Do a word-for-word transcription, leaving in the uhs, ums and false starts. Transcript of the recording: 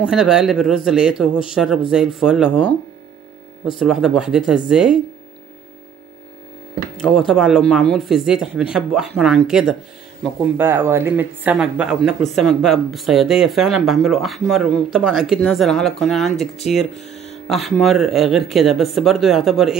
وهنا بقلب الرز لقيته هو اتشرب زي الفل اهو. بص الواحدة بوحدتها إزاي. هو طبعا لو معمول في الزيت إحنا بنحبه أحمر عن كده، ما أكون بقى وليمة سمك بقى وبناكل السمك بقى بصياديه فعلا بعمله أحمر، وطبعا أكيد نزل على القناة عندي كتير أحمر غير كده، بس برضو يعتبر.